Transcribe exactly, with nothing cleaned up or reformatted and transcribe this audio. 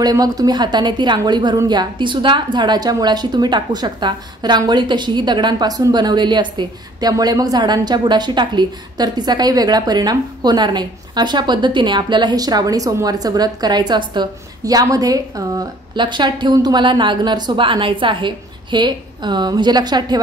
मग तुम्ही हाताने ती रांगोळी भरून घ्या, ती सुद्धा झाडाच्या मुळाशी तुम्ही टाकू शकता. रांगोळी तशीही दगडांपासून बनवलेली असते, त्यामुळे मग झाडांच्या बुडाशी टाकली तर तिचा काही वेगळा परिणाम होणार नाही. अशा पद्धतीने आपल्याला हे श्रावणी सोमवारचं व्रत करायचं असतं. यामध्ये लक्षात ठेवून तुम्हाला नागनरसोबा आणायचा आहे, हे म्हणजे लक्षात ठेवा.